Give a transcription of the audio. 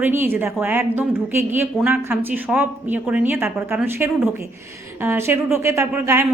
নিয়ে যে দেখো একদম ঢুকে গিয়ে কোনা খামচি সব ইয়ে করে নিয়ে তারপর, কারণ শেরু ঢোকে তারপর গায়ে।